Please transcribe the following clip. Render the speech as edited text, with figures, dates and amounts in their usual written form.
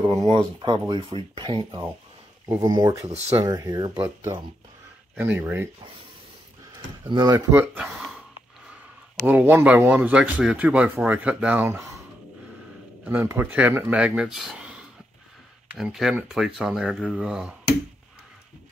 One was, and probably if we paint, I'll move them more to the center here, but any rate. And then I put a little 1x1, it was actually a 2x4 I cut down, and then put cabinet magnets and cabinet plates on there to